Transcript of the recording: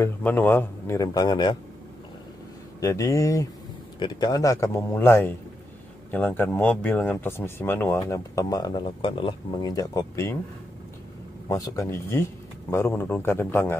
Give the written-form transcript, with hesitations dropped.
Manual, ini rem tangan ya. Jadi ketika Anda akan memulai menjalankan mobil dengan transmisi manual, yang pertama Anda lakukan adalah menginjak kopling, masukkan gigi, baru menurunkan rem tangan.